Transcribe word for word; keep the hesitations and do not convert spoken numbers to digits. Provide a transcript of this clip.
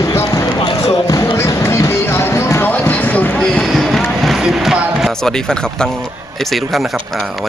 ครับส่งผู้เล่นที่มีอายุน้อยที่สุดนี่สิบแปด อ่าสวัสดีแฟนคลับตัง เอฟ ซี ทุกท่านนะครับอ่าวัน